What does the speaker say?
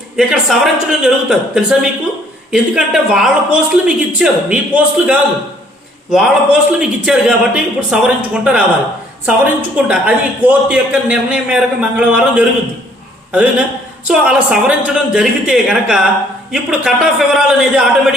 ఇక్కడ సవరించడం జరుగుతుంది తెలుసా మీకు? ఎందుకంటే వాళ్ళ పోస్టులు మీకు ఇచ్చారు, మీ పోస్టులు కాదు, వాళ్ళ పోస్టులు మీకు ఇచ్చారు కాబట్టి ఇప్పుడు సవరించుకుంటూ రావాలి. సవరించుకుంటా అది కోర్టు యొక్క నిర్ణయం మేరకు మంగళవారం జరుగుద్ది, అదేనా? సో అలా సవరించడం జరిగితే కనుక ఇప్పుడు కట్ ఆఫ్ వివరాలు అనేది ఆటోమేటిక్.